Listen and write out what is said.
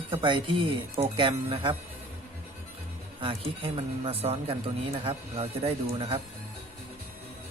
เข้าไปที่โปรแกรมนะครับ คลิกให้มันมาซ้อนกันตรงนี้นะครับ เราจะได้ดูนะครับ